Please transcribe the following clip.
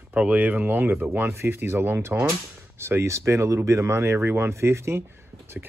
Probably even longer, but 150 is a long time. So you spend a little bit of money every 150 to